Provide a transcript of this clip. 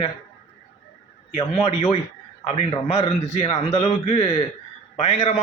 எம்மாடியோய் அப்படின்ற மாதிரி இருந்துச்சு. ஏன்னா அந்தளவுக்கு பயங்கரமாக.